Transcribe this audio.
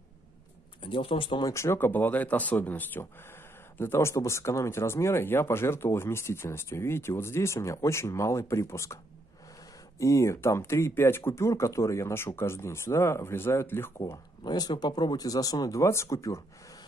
Дело в том, что мой кошелек обладает особенностью. Для того, чтобы сэкономить размеры, я пожертвовал вместительностью. Видите, вот здесь у меня очень малый припуск. И там 3-5 купюр, которые я ношу каждый день, сюда влезают легко. Но если вы попробуете засунуть 20 купюр,